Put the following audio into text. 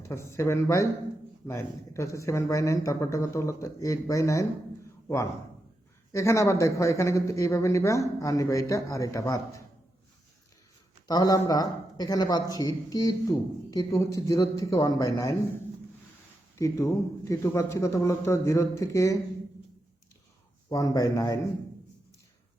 অর্থাৎ 7/9। এটা হচ্ছে 7/9। তারপরটা কত বলতো? 8/9, 1। এখানে আবার দেখো, এখানে কিন্তু এইভাবে নিবা আর নিবা এটা আর এটা বাদ। তাহলে আমরা এখানে পাচ্ছি টি টু, টি টু হচ্ছে জিরোর থেকে 1/9। T two পাচ্ছি কত বলতো? জিরোর থেকে 1/9।